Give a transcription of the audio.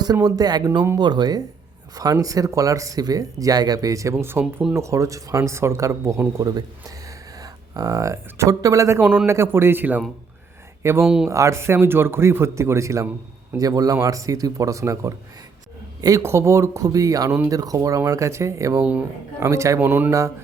মধ্যে 1 নম্বর হয়ে ফ্রান্সের স্কলারশিপে জায়গা পেয়েছে এবং সম্পূর্ণ খরচ ফ্রান্স সরকার বহন করবে। ছোট্টবেলা থেকে অনন্যাকে পড়িয়েছিলাম এবং আর্টসে আমি জোর করেই ভর্তি করেছিলাম, যে বললাম আর্টসেই তুই পড়াশোনা কর। এই খবর খুবই আনন্দের খবর আমার কাছে এবং আমি চাইব অনন্যা।